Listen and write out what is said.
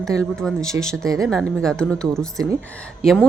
ಅಂತ ಹೇಳ್ಬಿಟ್ಟು ಒಂದು ವಿಶೇಷತೆ ಇದೆ. ನಾನು ನಿಮಗೆ ಅದನ್ನು ತೋರಿಸ್ತೀನಿ. ಯಮುನಾ.